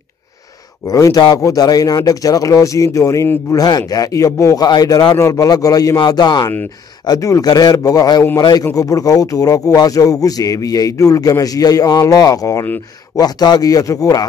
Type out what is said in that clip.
Wuxuu intaa ku daray inaan dheg jaraq loo siin doonin bulhaanka iyo buuqa ay dharaar noolba la golo yimaadaan adduulka reer Bogox ee uu Maraykanku budhka u tuuro, kuwaasoo uu ku seebiyey duul gamashiyey oo aan loo aqoon wax taag iyo tukura.